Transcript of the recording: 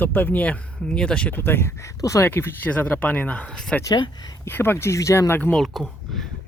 To pewnie nie da się tutaj. Tu są jakieś, widzicie, zadrapanie na secie i chyba gdzieś widziałem na gmolku.